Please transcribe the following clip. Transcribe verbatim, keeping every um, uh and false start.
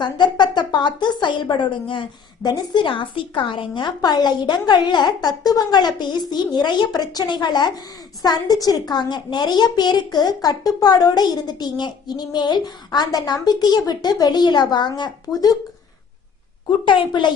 சந்தர்ப்பத்தை பார்த்து செயல்படணுங்க. தனுசு ராசிக்காரங்க பல இடங்கள்ல தத்துவங்களை பேசி நிறைய பிரச்சனைகளை சந்திச்சிருக்காங்க. நிறைய பேருக்கு கட்டுப்பாடோட இருந்துட்டீங்க. இனிமேல் அந்த நம்பிக்கையை விட்டு வெளியில வாங்க. புது கூட்டமைப்புல.